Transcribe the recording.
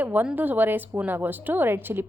1.5 spoon ಆಗುವಷ್ಟು red chilli.